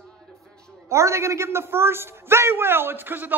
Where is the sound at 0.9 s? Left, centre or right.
Right.